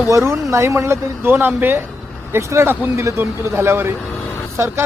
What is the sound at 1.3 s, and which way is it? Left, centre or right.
Speech, right.